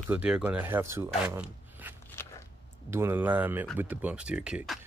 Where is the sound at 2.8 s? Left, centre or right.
Centre.